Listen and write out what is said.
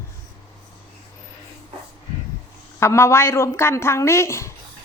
เอามาไว้รวมกันทางนี้